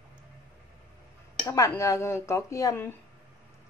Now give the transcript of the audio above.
Các bạn có cái.